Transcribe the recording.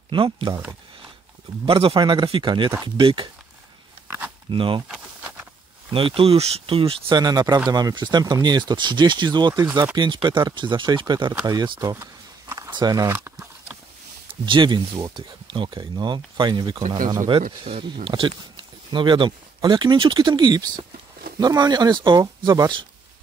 No, dalej. Bardzo fajna grafika, nie? Taki byk. No. No i tu już cenę naprawdę mamy przystępną. Nie jest to 30 zł za 5 petard czy za 6 petard, a jest to cena 9 zł. Okej, no fajnie wykonana nawet. Znaczy, no wiadomo, ale jaki mięciutki ten gips. Normalnie on jest, o, zobacz.